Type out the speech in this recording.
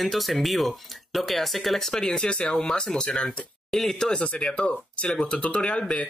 En vivo, lo que hace que la experiencia sea aún más emocionante. Y listo, eso sería todo. Si les gustó el tutorial, ve.